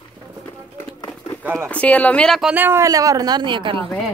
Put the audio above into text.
Si lo mira conejo, se le va a arruinar, niña Carla. A ver.